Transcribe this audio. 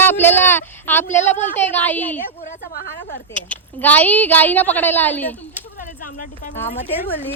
आपल्याला आपल्याला बोलते गाई. गुराचा बहाणा करते. गाई गाईना पकडायला आली. हा, मग तेच बोलली.